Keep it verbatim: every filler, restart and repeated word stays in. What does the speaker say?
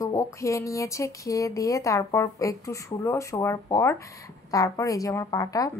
তো ও খেয়ে নিয়েছে, খেয়ে দিয়ে তারপর একটু শুলো, শোয়ার পর তারপর এই যে আমার পাটা।